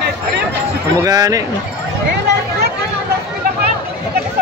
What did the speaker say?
Amo gani.